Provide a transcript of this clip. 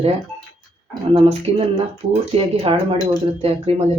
ನಮ್ಮ ಸ್ಕಿನ್ನನ್ನು ಪೂರ್ತಿಯಾಗಿ ಹಾಳು ಮಾಡಿ ಹೋಗಿರುತ್ತೆ ಆ ಕ್ರೀಮಲ್ಲಿ.